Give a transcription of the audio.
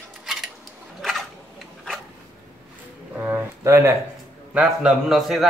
Đây này, nát nấm nó sẽ ra.